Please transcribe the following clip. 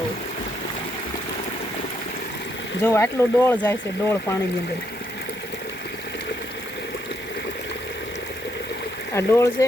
જો આટલું ડોળ જાય છે, ડોળ પાણીની અંદર. આ ડોળ છે.